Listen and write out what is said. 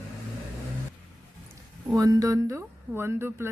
ಒಂದೊಂದು ಒಂದು ಪ್ಲಸ್.